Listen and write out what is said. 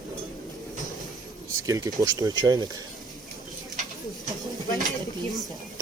Скільки коштує чайник? 350.